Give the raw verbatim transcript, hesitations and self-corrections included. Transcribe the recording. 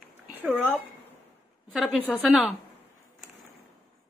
Sarap. Masarap yung sauce, ano?